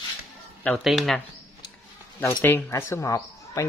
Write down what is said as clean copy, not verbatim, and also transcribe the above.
Đầu tiên nè, đầu tiên mã số 1 bán.